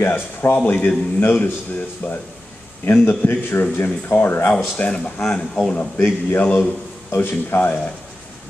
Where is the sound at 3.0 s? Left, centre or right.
Left.